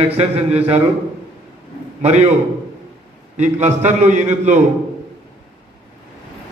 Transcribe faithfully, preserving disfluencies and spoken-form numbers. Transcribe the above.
Extension చేశారు. మరియు ఈ క్లస్టర్లు, యూనిట్లు.